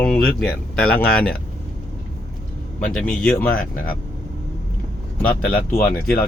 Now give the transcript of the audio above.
ลงลึกเนี่ยแต่ละงานเนี่ย มันจะมีเยอะมากนะครับ น็อตแต่ละตัวเนี่ยที่เรา